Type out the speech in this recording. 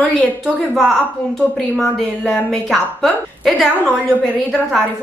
Olietto che va appunto prima del make up ed è un olio per idratare.